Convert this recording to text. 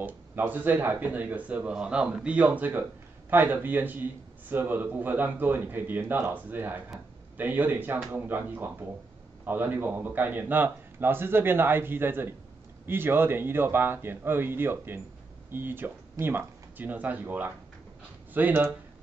老师这一台变成一个 server 哈，那我们利用这个 TightVNC server 的部分，让各位你可以连到老师这一台看，等于有点像这种软体广播，好，软体广播的概念。那老师这边的 IP 在这里，192.168.216.119，密码12345啦。所以呢，